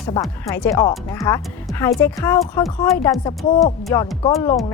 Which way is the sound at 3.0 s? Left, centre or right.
Centre.